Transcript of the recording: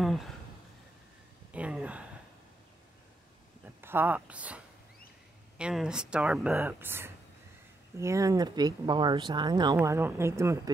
And the Pops and the Starbucks. Yeah, and the fig bars. I know I don't need them.